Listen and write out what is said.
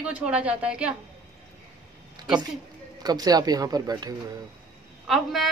को छोड़ा जाता है क्या? कब से आप यहाँ पर बैठे हुए हैं? अब मैं।